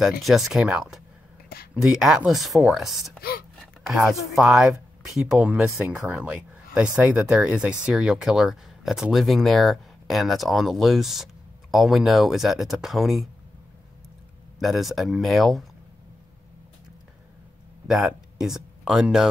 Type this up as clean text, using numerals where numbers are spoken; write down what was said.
That just came out. The Atlas Forest has 5 people missing currently. They say that there is a serial killer that's living there and that's on the loose. All we know is that it's a pony that is a male that is unknown.